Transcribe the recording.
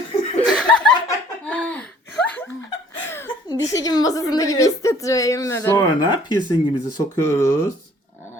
Diş hekimi masasında gibi hissettiriyor, yemin ederim. Sonra piercingimizi sokuyoruz.